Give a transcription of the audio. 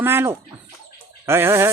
มาลูก เฮ้ย เฮ้ย เฮ้ย